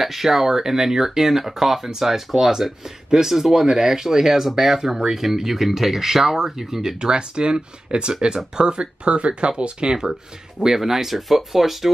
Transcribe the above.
Shower, and then you're in a coffin-sized closet. This is the one that actually has a bathroom where you can take a shower, you can get dressed in. It's a perfect, perfect couple's camper. We have a nicer foot floor stool.